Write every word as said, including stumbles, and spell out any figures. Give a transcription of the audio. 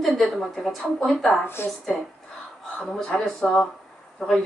힘든데도 막 내가 참고 했다. 그랬을 때 아, 너무 잘했어. 너가.